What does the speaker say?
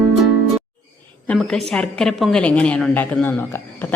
നമുക്ക് ശർക്കര പൊങ്കൽ എങ്ങനെയാണ് ഉണ്ടാക്കുന്നതെന്ന് നോക്കാം. അപ്പോൾ